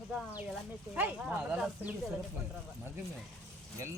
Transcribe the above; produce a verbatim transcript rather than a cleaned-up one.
தான் எல்லாமே செய்வாங்க. அதெல்லாம் சீரு சிறப்பு மகிமை.